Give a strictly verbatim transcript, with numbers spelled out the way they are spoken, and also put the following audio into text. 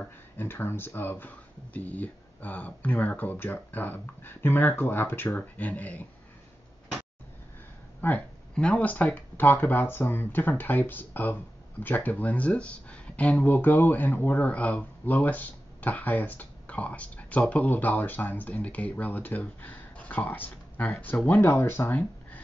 In terms of the uh, numerical object, uh, numerical aperture N A. All right, now let's talk about some different types of objective lenses, and we'll go in order of lowest to highest cost. So I'll put little dollar signs to indicate relative cost. All right, so one dollar sign.